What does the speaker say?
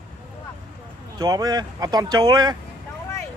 ជាប់ទេអត់តន់ចូលទេ។